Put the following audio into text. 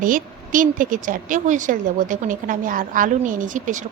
3 থেকে 4টে হুইসেল দেবো। দেখুন এখানে আমি আলু নিয়ে নিয়েছি। প্রেশার।